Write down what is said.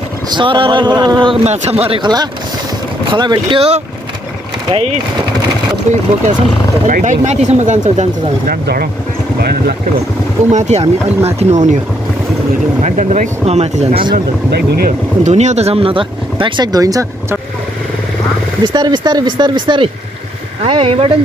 Sir माछा मरे खोला, खोला भेट्यो। सबै बोकेका छन्। बाइक माथिसम्म जान्छ जान्छ जान्छ। झडौँ भएन, लाग्छ भयो। ऊ माथि हामी अलि माथि नुहाउने हो। माथि जान्छ बाइक? अँ माथि जान्छ। बाइक धुने हो? धुने हो त, जाऊँ न त। बाइक साइक धोइन्छ। बिस्तारै बिस्तारै बिस्तारै बिस्तारै आयो यहीँबाट।